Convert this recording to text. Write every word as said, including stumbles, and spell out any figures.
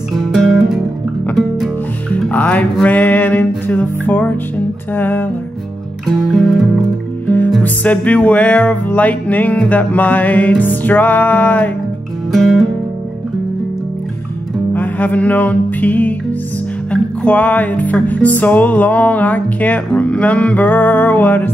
I ran into the fortune teller who said, beware of lightning that might strike. I haven't known peace and quiet for so long I can't remember what it's